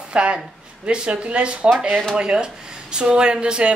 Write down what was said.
Fan which circulates hot air over here. So in this air